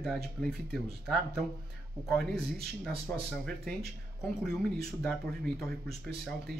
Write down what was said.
pela enfiteuse, tá? Então, o qual inexiste na situação vertente, concluiu o ministro dar provimento ao recurso especial, tem